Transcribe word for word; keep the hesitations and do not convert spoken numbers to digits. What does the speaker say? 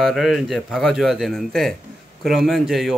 이제 박아줘야 되는데, 그러면 이제 요